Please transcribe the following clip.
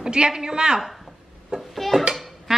What do you have in your mouth? Yeah.